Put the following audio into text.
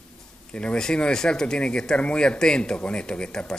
Que los vecinos de Salto tienen que estar muy atentos con esto que está pasando.